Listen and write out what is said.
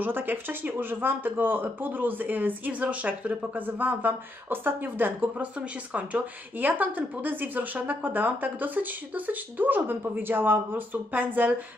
Tak jak wcześniej używałam tego pudru z Yves Rocher, który pokazywałam Wam ostatnio w denku, po prostu mi się skończył. I ja tam ten puder z Yves Rocher nakładałam tak dosyć, dosyć dużo, bym powiedziała, po prostu pędzel.